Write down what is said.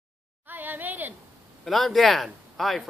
Hi, I'm Aiden. And I'm Dan. Hi.